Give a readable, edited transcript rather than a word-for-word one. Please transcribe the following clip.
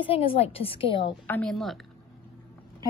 Everything is like to scale. I mean, look.